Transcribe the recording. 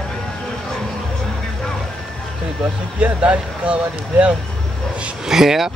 Eu achei piedade com aquela manivela. É.